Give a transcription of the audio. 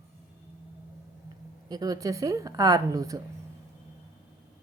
ఇక్కడ వచ్చేసి arm loose.